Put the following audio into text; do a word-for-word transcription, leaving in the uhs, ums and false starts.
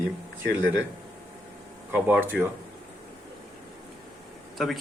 Kirleri kabartıyor. Tabii.